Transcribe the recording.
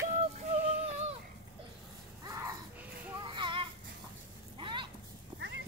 So cool!